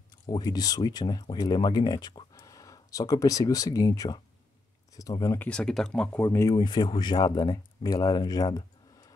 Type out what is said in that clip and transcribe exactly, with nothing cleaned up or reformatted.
O reed switch, né? O relé magnético. Só que eu percebi o seguinte, ó. Vocês estão vendo que isso aqui tá com uma cor meio enferrujada, né? Meio alaranjada.